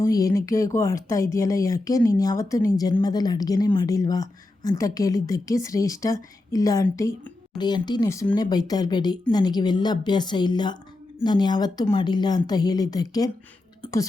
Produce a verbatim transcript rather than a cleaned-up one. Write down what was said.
ಏನಿಗೆಗೋ ಆಡ್ತಾ ಇದೆಯಲ್ಲ, ಯಾಕೆ? ನೀನು ಯಾವತ್ತೂ ನಿನ್ನ ಜನ್ಮದಲ್ಲಿ ಅಡುಗೆನೇ ಮಾಡಿಲ್ವಾ ಅಂತ ಕೇಳಿದ್ದಕ್ಕೆ ಶ್ರೇಷ್ಠ, ಇಲ್ಲ ಆಂಟಿ, ನೋಡಿ ಆಂಟಿ, ನೀವು ಸುಮ್ಮನೆ ಬೈತಾ ಇರಬೇಡಿ, ನನಗಿವೆಲ್ಲ ಅಭ್ಯಾಸ ಇಲ್ಲ, ನಾನು ಯಾವತ್ತೂ ಮಾಡಿಲ್ಲ ಅಂತ ಹೇಳಿದ್ದಕ್ಕೆ. ಕುಸ್.